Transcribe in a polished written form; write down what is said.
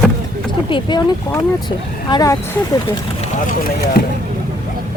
আজকে পেঁপে অনেক কম আছে, আর আছে পেঁপে।